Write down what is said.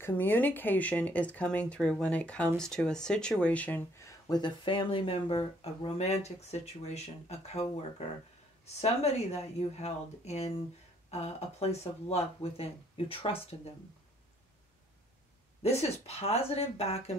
Communication is coming through when it comes to a situation with a family member, a romantic situation, a coworker, somebody that you held in a place of love within. You trusted them. This is positive back and